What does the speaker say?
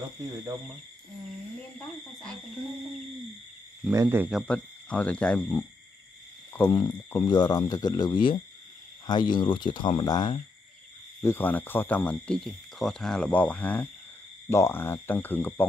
ពីរដុំ មានតាតែស្អែកទៅ មែនទេក៏ពិតឲ្យតែចៃកុំយកអារម្មណ៍ទៅគិតលើវាហើយយើងរស់ជាធម្មតាវាគ្រាន់តែខុសតាមបន្តិចទេខុសថារបបអាហារដកអាតឹងគ្រឿងកំប៉ុង។